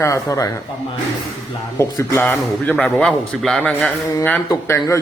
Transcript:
ค่าเท่าไหร่ฮะ ประมาณ60 ล้าน 60 ล้านโอ้โหพี่จำรัดบอกว่า 60 ล้านนะงานตกแต่งก็